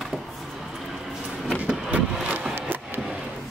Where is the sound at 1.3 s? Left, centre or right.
Centre.